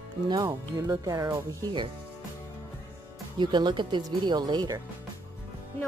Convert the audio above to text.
No, you look at her over here. You can look at this video later. No.